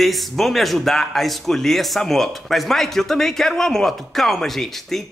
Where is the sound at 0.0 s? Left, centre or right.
Centre.